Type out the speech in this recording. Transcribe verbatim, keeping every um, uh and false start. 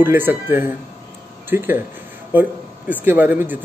ले सकते हैं, ठीक है। और इसके बारे में जितने।